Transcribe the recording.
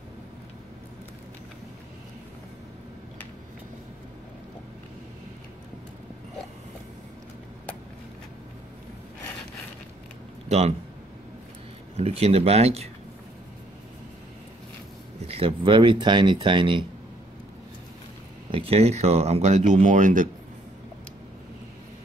Done. Look in the back. It's a very tiny, tiny. Okay, so I'm going to do more in the.